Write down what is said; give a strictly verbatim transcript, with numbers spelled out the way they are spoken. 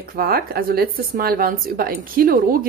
Quark. Also letztes Mal waren es über ein Kilo roh.